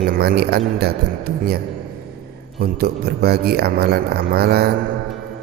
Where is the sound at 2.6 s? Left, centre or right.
Right.